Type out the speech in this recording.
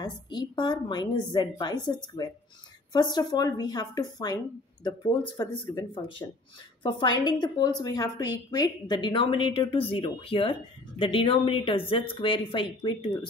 As e power minus z by z square. First of all, we have to find the poles for this given function. For finding the poles, we have to equate the denominator to 0. Here, the denominator z square, if I equate to